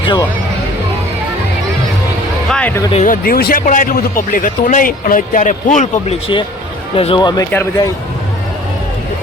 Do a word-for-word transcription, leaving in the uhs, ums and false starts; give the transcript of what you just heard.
જુઓ, કાંઈ ઘટે. દિવસે પણ આટલું બધું પબ્લિક હતું નહીં અને અત્યારે ફૂલ પબ્લિક છે. ને જુઓ, અમે અત્યારે બધા.